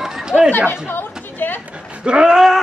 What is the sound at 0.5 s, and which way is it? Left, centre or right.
Speech, left.